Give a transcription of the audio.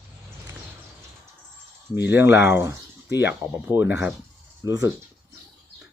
มีเรื่องราวที่อยากออกมาพูดนะครับ รู้สึก